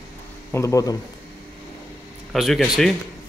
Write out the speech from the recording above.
on the bottom. As you can see,